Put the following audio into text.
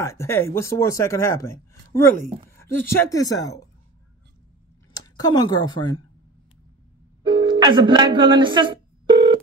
Hey, what's the worst that could happen? Really? Just check this out. Come on, girlfriend. As a black girl in the system.